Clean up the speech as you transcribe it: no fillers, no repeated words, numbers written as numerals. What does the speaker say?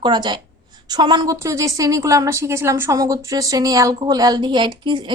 করা যায়। সমান গোত্রীয় যে শ্রেণীগুলো আমরা শিখেছিলাম, সমগোত্রীয় শ্রেণী, অ্যালকোহল, অ্যালডিহাইড,